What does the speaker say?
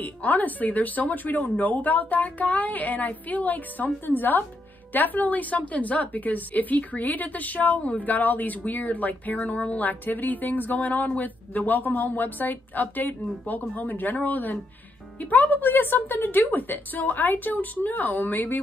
Honestly, there's so much we don't know about that guy, and I feel like something's up. Definitely something's up, because if he created the show and we've got all these weird like paranormal activity things going on with the Welcome Home website update and Welcome Home in general, then he probably has something to do with it. So I don't know, maybe